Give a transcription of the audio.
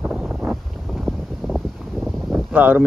நல்லா.